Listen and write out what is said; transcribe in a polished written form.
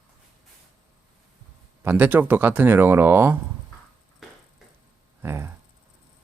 반대쪽도 같은 요령으로. 예.